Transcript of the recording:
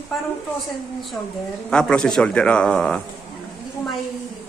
Parang frozen shoulder. Ah, frozen shoulder. Oo. Hindi ko mai.